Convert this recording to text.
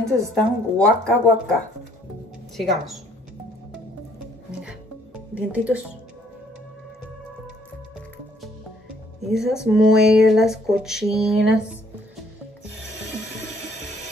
Están guaca guaca. Sigamos. Mira, dientitos. Esas muelas cochinas.